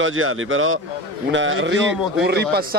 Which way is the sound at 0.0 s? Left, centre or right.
Right.